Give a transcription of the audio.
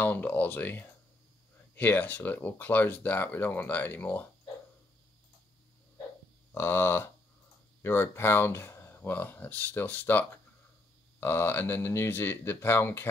Aussie here, so that we'll close that. We don't want that anymore. Euro pound, well, that's still stuck. And then the pound.